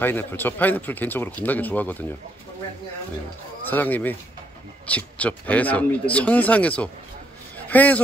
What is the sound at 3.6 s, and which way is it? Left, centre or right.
A man's voice, centre.